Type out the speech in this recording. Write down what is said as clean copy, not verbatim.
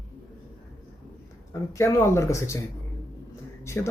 আমি কেন আল্লাহর কাছে চাইব? সে তো